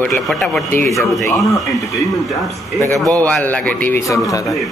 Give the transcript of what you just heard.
એટલે ફટાફટ ટીવી શરૂ થઈ ગયું, નકર બહુ વાર લાગે ટીવી શરૂ થતા.